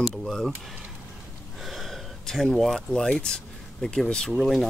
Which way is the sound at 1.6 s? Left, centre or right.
Centre.